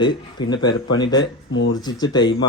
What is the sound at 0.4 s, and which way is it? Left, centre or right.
A man's voice, centre.